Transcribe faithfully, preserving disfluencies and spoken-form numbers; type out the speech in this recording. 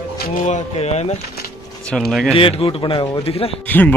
वो क्या है ना, चल लगे गेट गुट बनाया हुआ दिख रहा है।